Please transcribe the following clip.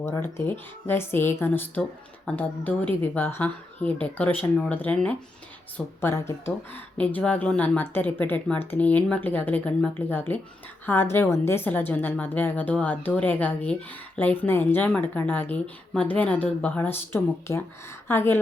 ಹೊರಡ್ತೀವಿ. Guys, ಹೇಗನ್ನಿಸ್ತು ಒಂದು ಅದ್ಧೂರಿ ವಿವಾಹ? ಈ ಡೆಕೋರೇಷನ್ ನೋಡಿದ್ರೇ ಸೂಪರಾಗಿತ್ತು ನಿಜವಾಗ್ಲೂ. ನಾನು ಮತ್ತೆ ರಿಪೀಟೆಡ್ ಮಾಡ್ತೀನಿ, ಹೆಣ್ಮಕ್ಳಿಗಾಗಲಿ ಗಂಡು ಮಕ್ಳಿಗಾಗಲಿ, ಆದರೆ ಒಂದೇ ಸಲ ಜೀವನದಲ್ಲಿ ಮದುವೆ ಆಗೋದು. ಅದ್ಧೂರಿಯಾಗಿ ಲೈಫ್ನ ಎಂಜಾಯ್ ಮಾಡ್ಕೊಂಡಾಗಿ ಮದುವೆ ಅನ್ನೋದು ಬಹಳಷ್ಟು ಮುಖ್ಯ. ಹಾಗೆ.